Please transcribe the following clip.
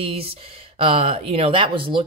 You know, that was looking.